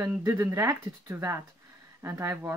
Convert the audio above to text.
Didn't react to that. And I was.